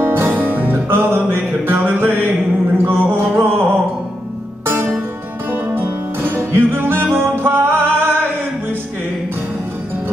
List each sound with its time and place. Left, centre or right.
0.0 s music: right
2.8 s a sound: right
4.6 s music: right